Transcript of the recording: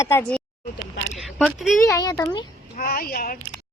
માતાજી. ભક્તિ દીદી, અહીંયા તમે? હા યાર.